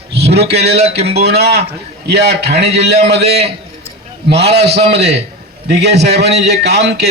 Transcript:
सुरू केलेलं, किंबहुना या ठाणे जिल्ह्यामध्ये, महाराष्ट्रामध्ये दिघे साहेबांनी जे काम केलं.